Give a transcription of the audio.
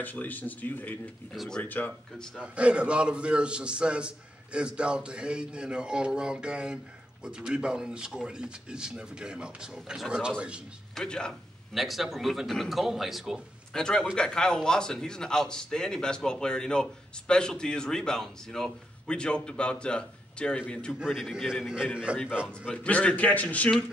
Congratulations to you, Hayden. You did a great job. Good stuff. And a lot of their success is down to Hayden in their all-around game with the rebound and the score each and every game out. So congratulations. Awesome. Good job. Next up, we're moving to Macomb High School. That's right. We've got Kyle Wasson. He's an outstanding basketball player. And, you know, specialty is rebounds. You know, we joked about Terry being too pretty to get in and get any rebounds. But Mr. Catch and Shoot.